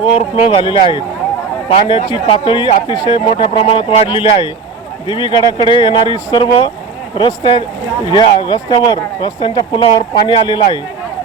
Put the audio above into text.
Overflow झालेले आहेत. पाण्याची पातळी अतिशय मोठ्या प्रमाणात वाढलेली आहे. देवीगडाकडे येणारी सर्व रस्ते, या रस्त्यांच्या पुलावर पाणी आलेलं आहे.